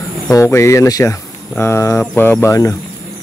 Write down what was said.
Okay, yan na siya. Pababa na.